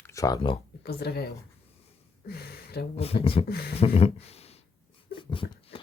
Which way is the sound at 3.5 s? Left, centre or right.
Left.